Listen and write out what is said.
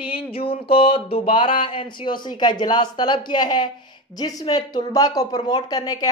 3 जून को दोबारा NCOC का इजलास तलब किया है, जिसमें तुलबा को प्रमोट करने के।